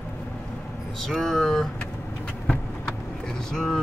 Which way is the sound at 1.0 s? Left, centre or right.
Centre.